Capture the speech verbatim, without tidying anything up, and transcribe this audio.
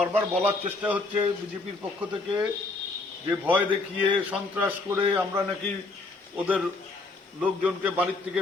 বারবার বলার চেষ্টা হচ্ছে বিজেপির পক্ষ থেকে যে ভয় দেখিয়ে সন্ত্রাস করে আমরা নাকি ওদের লোকজনকে বাড়ির থেকে।